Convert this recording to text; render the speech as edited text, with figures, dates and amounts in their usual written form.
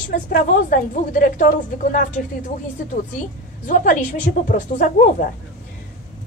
Sprawozdań dwóch dyrektorów wykonawczych tych dwóch instytucji, złapaliśmy się po prostu za głowę.